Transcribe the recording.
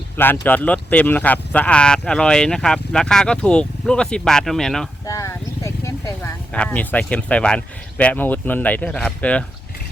ลานจอดรถเต็มนะครับ สะอาดอร่อยนะครับ ราคาก็ถูกลูกละ10 บาทนะแม่เนาะ จ้ามีแต่เข้มแต่หวาน นะครับมีใส่เค็มใส่หวานแวะมาอุดหนุนได้ด้วยนะครับเด้อ